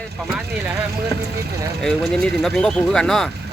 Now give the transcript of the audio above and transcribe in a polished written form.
ประมาณนี้แหละฮะหมื่นนิดๆนี่นะ เออวันนี้นิดเนาะเป็นก็ผูกคือกันเนาะ